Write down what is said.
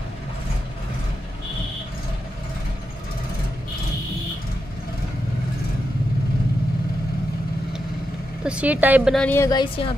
तो सी टाइप बनानी है गाइस यहाँ।